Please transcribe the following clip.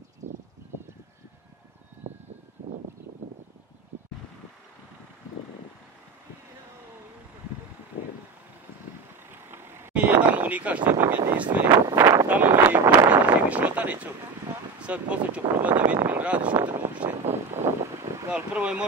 Jedan unikat što je jedinstveni. Tamo mi je i poslije da živi šotaricu. Sad posle ću probati da vidim jel radi šotar uopće. Ali prvo je